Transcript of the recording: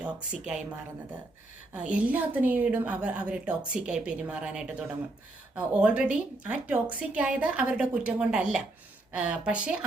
ടോക്സിക്കായി മാറുന്നത്. എല്ലാത്തിനോടും അവർ ടോക്സിക്കായി പെരുമാറാനായിട്ട് തുടങ്ങും. ഓൾറെഡി ആ ടോക്സിക് ആയത് അവരുടെ കുറ്റം കൊണ്ടല്ല, പക്ഷേ.